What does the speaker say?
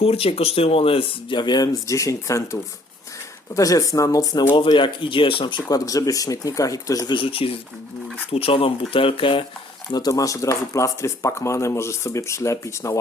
Hurcie kosztują one, ja wiem, z 10 centów. To też jest na nocne łowy, jak idziesz, na przykład grzebiesz w śmietnikach i ktoś wyrzuci stłuczoną butelkę, no to masz od razu plastry z Pac-Manem, możesz sobie przylepić na